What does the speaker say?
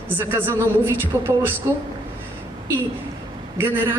Zakazano mówić po polsku i generalnie.